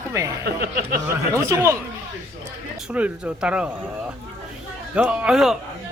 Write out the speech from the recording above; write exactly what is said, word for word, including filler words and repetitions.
조금해. 너무 조금 술을 저 따라. 야, 아유.